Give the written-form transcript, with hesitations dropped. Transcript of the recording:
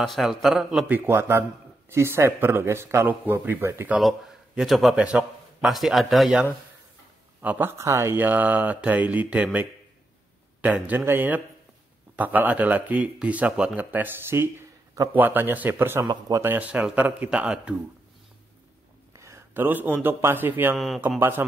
Shelter lebih kuatan si Saber loh guys. Kalau gua pribadi, kalau ya coba besok pasti ada yang apa kayak daily damage dungeon, kayaknya bakal ada lagi bisa buat ngetes si kekuatannya Saber sama kekuatannya Shelter kita adu. Terus untuk pasif yang keempat sama